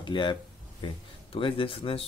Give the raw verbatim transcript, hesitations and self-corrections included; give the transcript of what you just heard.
App पे। तो guys देख सकते हैं।